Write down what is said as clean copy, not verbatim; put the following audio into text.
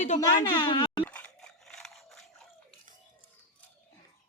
তো পান সুপুরি।